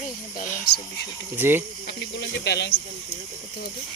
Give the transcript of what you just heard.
ব্যালেন্সের বিষয়টা। জি, আপনি বললেন যে ব্যালেন্স করতে হবে।